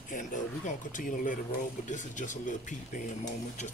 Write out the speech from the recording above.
And we're going to continue to let it roll, but this is just a little peep in moment just